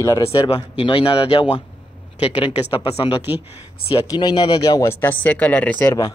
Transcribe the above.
La reserva y no hay nada de agua. ¿Qué creen que está pasando aquí? Si aquí no hay nada de agua, está seca la reserva.